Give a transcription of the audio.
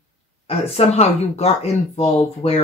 Somehow you got involved where